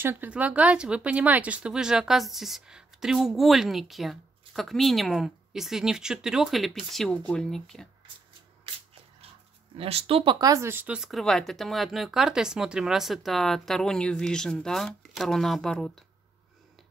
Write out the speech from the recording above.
Предлагать, вы понимаете, что вы же оказываетесь в треугольнике, как минимум, если не в четырех или пятиугольнике. Что показывает, что скрывает? Это мы одной картой смотрим, раз это Таро New Vision, да, Таро наоборот.